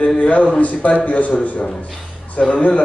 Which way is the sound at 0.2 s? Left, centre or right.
Left.